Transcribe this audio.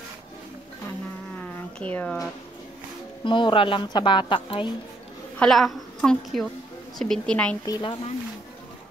Ano, cute. Mura lang sa bata ay. Hala, ang cute. 79 pila man.